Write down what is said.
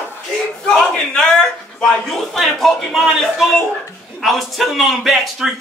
Keep going. Fucking nerd. While you was playing Pokemon in school, I was chilling on the back street.